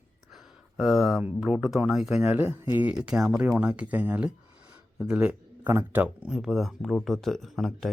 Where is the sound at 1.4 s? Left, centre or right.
Centre.